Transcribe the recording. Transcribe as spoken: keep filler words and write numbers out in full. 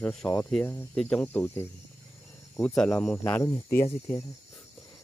Sọ sọ thì chứ chống tụ thì cú sợ là một ná lúc nhẹ tia gì thế.